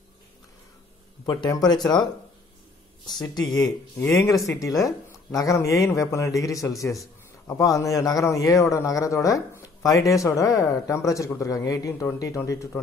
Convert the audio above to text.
இப்போ டெம்பரேச்சராக சிட்டி ஏ, ஏங்கிற சிட்டியில் நகரம் ஏயின் வெப்பநிலை டிகிரி செல்சியஸ். அப்போ அந்த நகரம் ஏயோட நகரத்தோட 5 டேஸோட டெம்பரேச்சர் கொடுத்துருக்காங்க, 18, 20, 22.